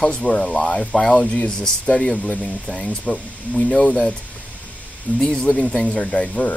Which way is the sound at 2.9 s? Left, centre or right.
Left.